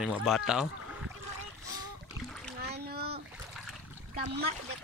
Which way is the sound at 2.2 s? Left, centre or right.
Centre.